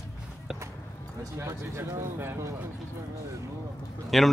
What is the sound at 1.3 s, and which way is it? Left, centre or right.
Speech, right.